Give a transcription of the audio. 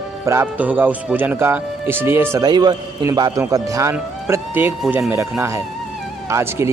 प्राप्त होगा उस पूजन का। इसलिए सदैव इन बातों का ध्यान प्रत्येक पूजन में रखना है। आज के लिए।